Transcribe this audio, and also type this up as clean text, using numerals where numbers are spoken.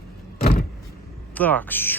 Так,